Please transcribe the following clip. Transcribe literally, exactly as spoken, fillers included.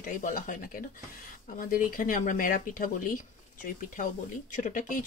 যেটাই বলা হয় না কেন। আমাদের এখানে আমরা মেরা পিঠা বলি, চই পিঠাও বলি, ছোটটাকেই।